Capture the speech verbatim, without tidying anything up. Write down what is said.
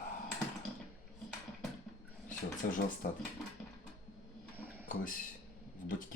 Все, це вже остатки. Колись в батьків.